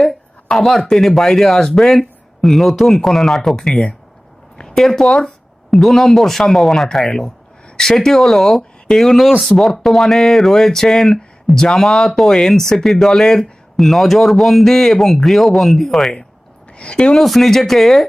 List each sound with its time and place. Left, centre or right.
0.5 s speech: centre
6.8 s speech: centre
16.7 s speech: left
17.2 s speech: centre